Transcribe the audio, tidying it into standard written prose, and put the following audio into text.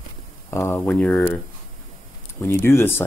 When you do this